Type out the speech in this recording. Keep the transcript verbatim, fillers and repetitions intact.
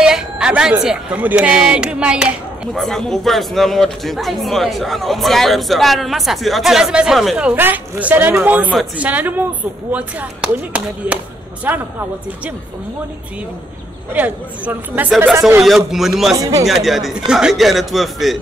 Yɛ aberanteɛ pɛɛ adwuma yɛ. Maame, o vibes na no ɔden too much. Ana o ma vibes a. Masa. Ti atia maame. Hyɛ n'anim nso, hyɛ n'anim nso. Wɔte a oni dwuma bi yɛ. Ɔsɔre anɔpa a wɔte gym from morning to evening. Wode sɔ no so bɛsɛ bɛsɛ sɛ wɔyɛ agu m'anim ase bi ne ade ade. Ah, girl no to ɛfɛ.